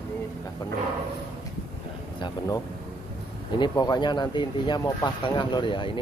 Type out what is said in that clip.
Ini sudah penuh. Sudah penuh. Ini pokoknya nanti intinya mau pas tengah lur ya. Ini.